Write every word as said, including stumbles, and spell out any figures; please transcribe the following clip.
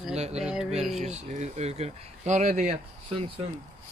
Red Red berries. Berries. Uh, uh, Not ready yet. Soon, soon.